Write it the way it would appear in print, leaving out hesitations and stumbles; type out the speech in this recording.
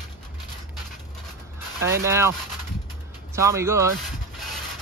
And now, Tommy Good.